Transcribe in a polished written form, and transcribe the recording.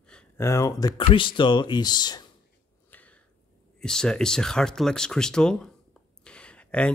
Now the crystal is a Hardlex crystal, and